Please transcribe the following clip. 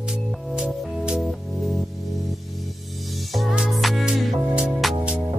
(no speech)